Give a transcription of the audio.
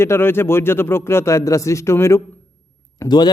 যেটা রয়েছে বহির্জাত প্রক্রিয়া তার দ্বারা সৃষ্ট ভূমিরূপ।